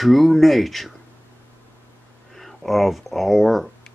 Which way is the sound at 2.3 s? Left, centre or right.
Centre.